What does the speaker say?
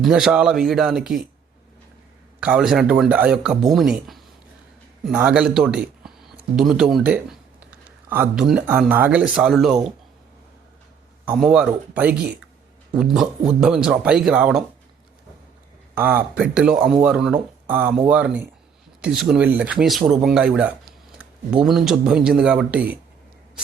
యజ్ఞశాల వేయడానికి కావలసినటువంటి ఆ యొక్క భూమిని నాగలితోటి దున్నుతూ ఉంటే ఆ నాగలి సాలులో అమ్మవారు పైకి ఉద్భవించడం, పైకి రావడం, ఆ పెట్టెలో అమ్మవారు ఉండడం, ఆ అమ్మవారిని తీసుకుని వెళ్ళి లక్ష్మీ స్వరూపంగా ఈవిడ భూమి నుంచి ఉద్భవించింది కాబట్టి.